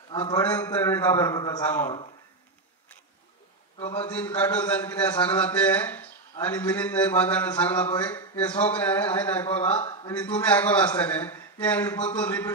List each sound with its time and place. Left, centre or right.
0.1 s a man's voice: centre
0.4 s a man's voice: centre
4.1 s a man's voice: centre
9.8 s a man's voice: left
10.4 s a man's voice: centre